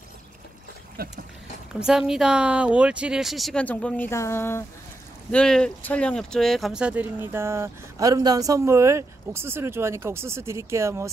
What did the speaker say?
감사합니다. 5월 7일 실시간 정보입니다. 늘 촬영 협조에 감사드립니다. 아름다운 선물, 옥수수를 좋아하니까 옥수수 드릴게요. 뭐.